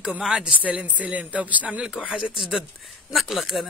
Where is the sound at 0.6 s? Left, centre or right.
Right.